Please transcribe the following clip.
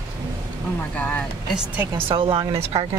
Oh my God, it's taking so long in this parking.